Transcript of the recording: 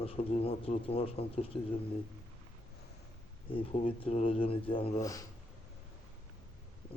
শুধুমাত্র তোমার সন্তুষ্টির জন্যে এই পবিত্র রজনীতে আমরা।